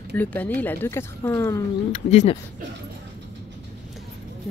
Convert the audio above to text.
Le panier, il a 2,99.